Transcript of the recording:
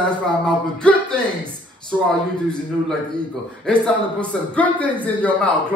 Satisfy our mouth with good things. So our you do new like the eagle. It's time to put some good things in your mouth.